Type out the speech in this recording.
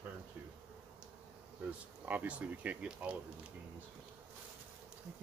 Turn to. Because obviously we can't get all of these bees.